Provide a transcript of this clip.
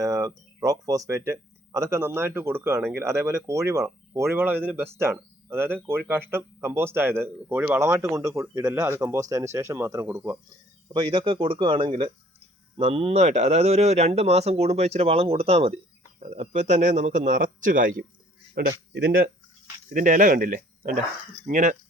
Rock phosphate, അതൊക്കെ നന്നായിട്ട് കൊടുക്കുകയാണെങ്കിൽ, അതേപോലെ കോഴിവളം ഇതിന് ബെസ്റ്റാണ്. അതായത് കോഴിക്കാഷ്ടം കമ്പോസ്റ്റ് ആയത് കോഴി വളമായിട്ട് കൊണ്ട് ഇടല്ല, അത് കമ്പോസ്റ്റ് ആയതിനു ശേഷം മാത്രം കൊടുക്കുക. അപ്പോൾ ഇതൊക്കെ കൊടുക്കുകയാണെങ്കിൽ നന്നായിട്ട്, അതായത് ഒരു 2 മാസം കൂടുമ്പോൾ ഇച്ചിരി വളം കൊടുത്താൽ മതി. അപ്പോൾ തന്നെ നമുക്ക് നിറച്ച് കായ്ക്കും. കണ്ടേ, ഇതിന്റെ ഇല കണ്ടില്ലേ, കണ്ടേ ഇങ്ങനെ.